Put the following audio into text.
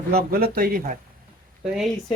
ব্লকগুলো তৈরি হয়। তো এই।